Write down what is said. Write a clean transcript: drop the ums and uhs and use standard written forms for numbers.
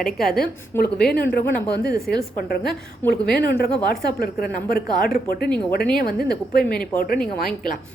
கிடைக்காது. உங்களுக்கு வேணுன்றவங்க நம்ம வந்து இதை சேல்ஸ் பண்ணுறோங்க. உங்களுக்கு வேணுன்றவங்க வாட்ஸ்அப்பில் இருக்கிற நம்பருக்கு ஆர்டர் போட்டு நீங்கள் உடனே வந்து இந்த குப்பை மேனி பவுடரை நீங்கள் வாங்கிக்கலாம்.